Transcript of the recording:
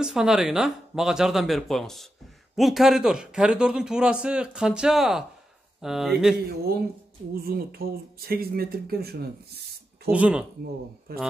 Фонаригин, мага жардам берип коюңуз. Бул коридор. Коридордун туурасы канча? 2,10, узуну 9, 8 метр экен ушунун. Узуну? Ооба.